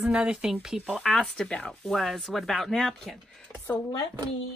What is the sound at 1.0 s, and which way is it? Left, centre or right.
Speech, centre.